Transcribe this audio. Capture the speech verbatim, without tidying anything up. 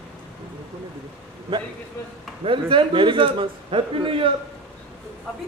Merry Christmas. Merry Christmas. Happy New Year.